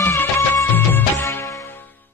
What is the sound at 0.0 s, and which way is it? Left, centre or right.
Music, left.